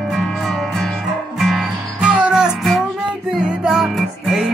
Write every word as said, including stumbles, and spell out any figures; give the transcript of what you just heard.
Coração na vida.